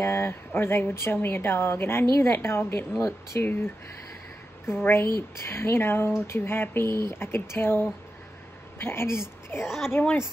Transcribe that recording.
Or they would show me a dog, and I knew that dog didn't look too great, you know, too happy. I could tell, but I didn't want to.